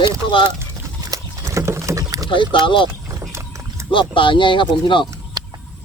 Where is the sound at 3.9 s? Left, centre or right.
Left.